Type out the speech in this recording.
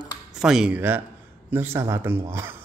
放音乐，那沙发灯光。